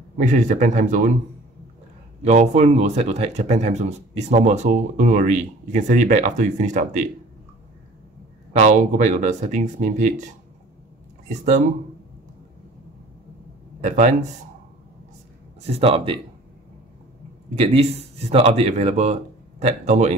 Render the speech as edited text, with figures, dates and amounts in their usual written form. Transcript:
Make sure it's Japan time zone. Your phone will set to Japan time zones. It's normal, so don't worry. You can set it back after you finish the update. Now go back to the settings main page. System, Advanced, System Update. You get this system update available. Tap download.